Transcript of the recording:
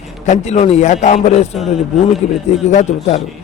కంచిలోని ఏకాంబరేశ్వరుని భూమికి ప్రతీకగా చెబుతారు.